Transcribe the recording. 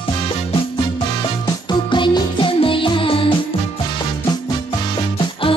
不管你怎么样。